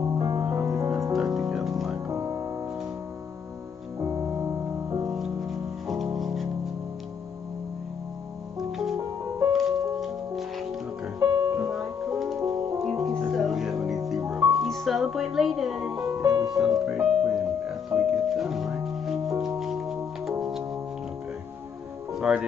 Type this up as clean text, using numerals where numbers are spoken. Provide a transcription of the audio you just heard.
I don't know how these got stuck together, Michael. Okay. Michael, you can Let's see if we have any zeros. You celebrate later. Yeah, we celebrate when? After we get done, right? Okay. Sorry.